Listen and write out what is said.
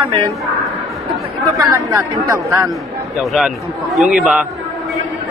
Namin, ito pa lang na 10,000. 1,000. Yung iba,